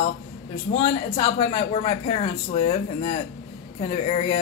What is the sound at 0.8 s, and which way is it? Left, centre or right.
Speech, centre.